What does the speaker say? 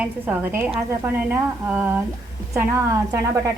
यांचं स्वागत आहे. आज आपण आहे ना चणा बटाटा.